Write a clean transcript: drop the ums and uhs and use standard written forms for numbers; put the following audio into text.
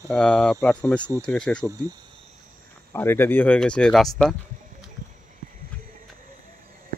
প্ল্যাটফর্মের শুরু থেকে শেষ অবধি। আর এটা দিয়ে হয়ে গেছে রাস্তা।